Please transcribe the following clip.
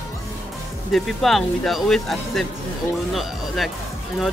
The people I'm with are always accepting or not, like not.